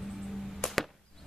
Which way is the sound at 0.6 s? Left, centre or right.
Centre.